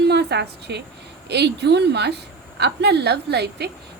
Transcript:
মাস আসছে, এই জুন মাস আপনার লাভ লাইফে।